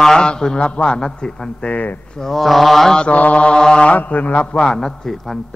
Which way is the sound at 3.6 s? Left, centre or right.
Centre.